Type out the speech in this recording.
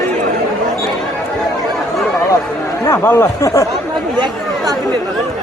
না, ভালো।